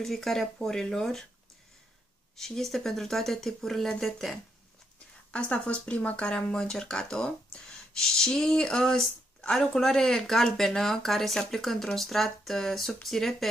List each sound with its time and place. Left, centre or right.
0.0 s speech: centre
2.3 s speech: centre
5.3 s speech: centre